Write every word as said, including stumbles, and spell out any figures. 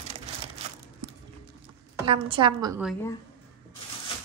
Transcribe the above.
năm trăm mọi người nha.